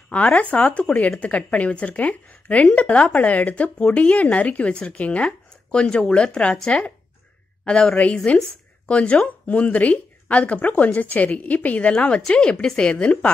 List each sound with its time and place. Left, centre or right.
0.1 s speech: left
7.6 s speech: left